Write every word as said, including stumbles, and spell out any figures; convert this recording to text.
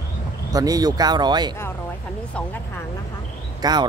ตอนนี้อยู่เก้าร้อย เก้าร้อยค่ะมีสองกระถางนะคะ เก้า